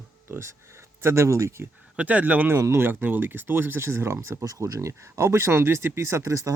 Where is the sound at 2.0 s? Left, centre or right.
Right.